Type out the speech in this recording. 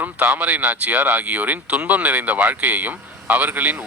தாமரை நாச்சியார் ஆகியோரின் துன்பம் நிறைந்த வாழ்க்கையையும் அவர்களின்